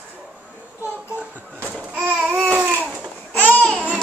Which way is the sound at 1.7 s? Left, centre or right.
Right.